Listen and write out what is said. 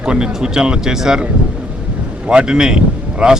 కొన్ని సూచనలు చేశారు. వాటిని రాష్ట్ర